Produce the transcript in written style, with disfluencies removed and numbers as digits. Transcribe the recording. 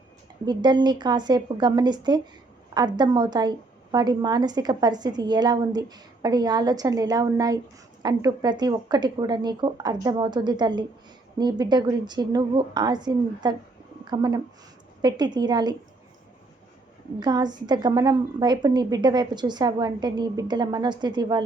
బిడ్డల్ని కాసేపు గమనిస్తే అర్థమవుతాయి. వాడి మానసిక పరిస్థితి ఎలా ఉంది, వాడి ఆలోచనలు ఎలా ఉన్నాయి అంటూ ప్రతి ఒక్కటి కూడా నీకు అర్థమవుతుంది తల్లి. నీ బిడ్డ గురించి నువ్వు ఆసింత గమనం పెట్టి తీరాలి. కాసింత గమనం వైపు నీ బిడ్డ వైపు చూసావు అంటే నీ బిడ్డల మనోస్థితి వాళ్ళ.